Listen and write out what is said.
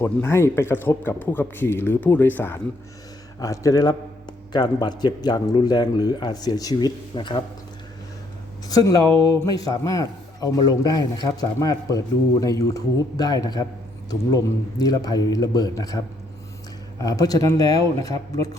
ผลให้ไปกระทบกับผู้ขับขี่หรือผู้โดยสาร อาจจะได้รับการบาดเจ็บอย่างรุนแรงหรืออาจเสียชีวิตนะครับ ซึ่งเราไม่สามารถเอามาลงได้นะครับ สามารถเปิดดูใน YouTube ได้นะครับ ถุงลมนิรภัยระเบิดนะครับ เพราะฉะนั้นแล้วนะครับรถ